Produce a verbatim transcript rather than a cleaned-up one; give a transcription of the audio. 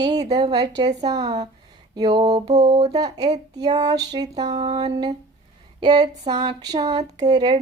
వేదవచసా యో బోధయత్యాశ్రితాన్. యత్సాక్షాత్కరణం.